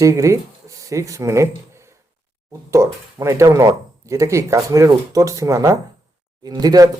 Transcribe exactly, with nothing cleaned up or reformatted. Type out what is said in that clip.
Degree six minute উত্তর, মানে এটাও নর্থ, যেটা কি কাশ্মীরের উত্তর সীমানা ইন্দিরা।